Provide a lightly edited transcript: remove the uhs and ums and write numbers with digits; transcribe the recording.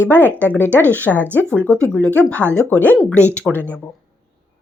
এবার একটা গ্রেটারের সাহায্যে ফুলকপিগুলোকে ভালো করে গ্রেট করে নেব।